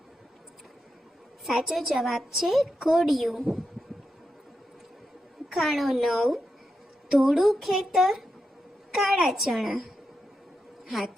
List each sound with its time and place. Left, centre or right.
1.5 s a woman's voice: centre
5.5 s a woman's voice: centre